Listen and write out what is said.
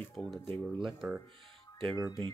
People that they were leper, they were being